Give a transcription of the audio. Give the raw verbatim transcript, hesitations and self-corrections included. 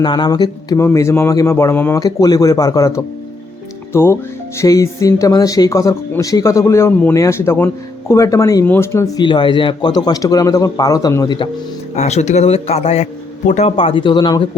নানা আমাকে কিংবা মেজো মামা কিংবা বড় মামা আমাকে কোলে করে পার করাতো। তো সেই সিনটা মানে সেই কথা সেই কথাগুলো যখন মনে আসে তখন খুব একটা মানে ইমোশনাল ফিল হয় যে কত কষ্ট করে আমরা তখন পার হতাম নদীটা। সত্যি কথা বলতে কাদায় এক ফোঁটাও পা দিতে হতো না আমাকে।